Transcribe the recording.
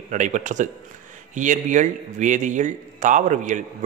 நடைபெற்றது. இயற்பியல், வேதியியல், தாவரவியல்.